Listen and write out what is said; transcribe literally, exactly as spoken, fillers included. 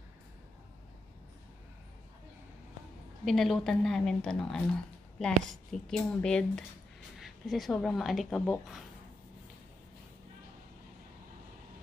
Binalutan namin to ng ano, plastic, yung bed. Kasi sobrang maalikabok.